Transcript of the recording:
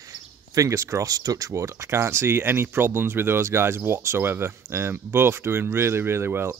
Fingers crossed, touch wood, I can't see any problems with those guys whatsoever. Both doing really, really well.